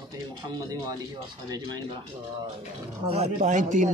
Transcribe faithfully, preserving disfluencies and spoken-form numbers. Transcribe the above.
मोहम्मद व आलिहि व अस्हाबिhi अजमईन। पाँच तीन।